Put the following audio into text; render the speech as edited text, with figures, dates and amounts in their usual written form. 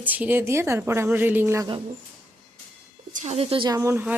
ছিঁড়ে দিয়ে তারপরে আমরা রেলিং লাগাবো। ছাদে তো যেমন হয়।